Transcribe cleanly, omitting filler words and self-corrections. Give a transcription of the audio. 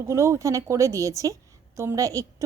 গুলোও এখানে করে দিয়েছি, তোমরা একটু।